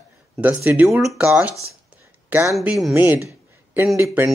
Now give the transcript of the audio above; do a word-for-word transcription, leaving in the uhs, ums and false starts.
The scheduled castes can be made independent.